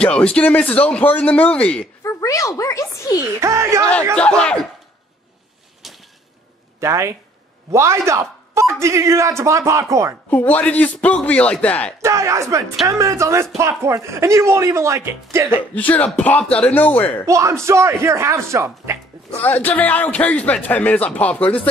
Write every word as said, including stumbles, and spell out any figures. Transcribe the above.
Go. He's gonna miss his own part in the movie. For real, where is he? Hey guys, I got the popcorn! Daddy, why the fuck did you do that to my popcorn? Why did you spook me like that? Daddy, I spent ten minutes on this popcorn and you won't even like it. Get it? You should have popped out of nowhere. Well, I'm sorry. Here, have some. Uh, Jimmy, I don't care you spent ten minutes on popcorn. This